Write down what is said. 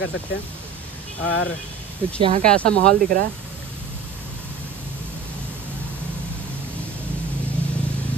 कर सकते हैं। और कुछ यहाँ का ऐसा माहौल दिख रहा है।